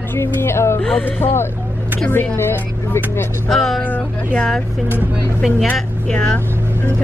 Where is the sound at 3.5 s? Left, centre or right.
Centre.